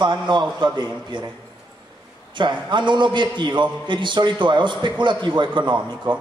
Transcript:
Fanno autoadempiere. Cioè hanno un obiettivo che di solito è o speculativo o economico.